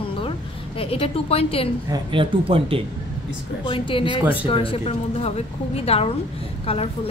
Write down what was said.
সুন্দর। এটা 2.10। হ্যাঁ, এটা 2.10। 2.10 এর স্কয়ার শেপের মধ্যে হবে, খুবই দারুণ কালারফুল।